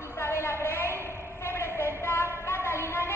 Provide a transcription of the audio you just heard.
Isabela Prey, se presenta Catalina.